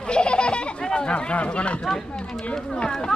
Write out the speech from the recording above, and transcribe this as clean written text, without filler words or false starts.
Nào, nào, con này.